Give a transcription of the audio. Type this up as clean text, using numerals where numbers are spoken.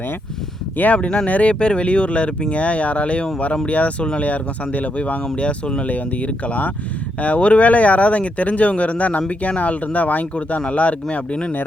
ஏன் அப்படின்னா நிறைய பேர் வெளியூரில் இருப்பீங்க, யாராலையும் வர முடியாத சூழ்நிலையாக இருக்கும், சந்தையில் போய் வாங்க முடியாத சூழ்நிலை வந்து இருக்கலாம். ஒருவேளை யாராவது அங்கே தெரிஞ்சவங்க இருந்தால், நம்பிக்கையான ஆள் இருந்தால் வாங்கி கொடுத்தா நல்லா இருக்குமே அப்படின்னு.